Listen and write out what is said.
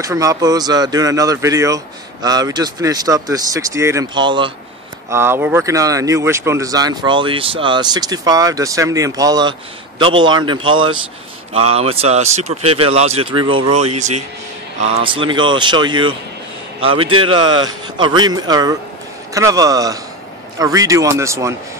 From Hoppo's doing another video. We just finished up this 68 Impala. We're working on a new wishbone design for all these 65 to 70 Impala, double-armed Impalas. It's a super pivot, allows you to three-wheel real easy. So let me go show you. We did a redo on this one.